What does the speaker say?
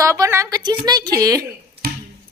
तब नाम के चीज नहीं खे।